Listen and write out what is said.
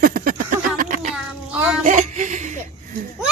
Yum, yum, yum.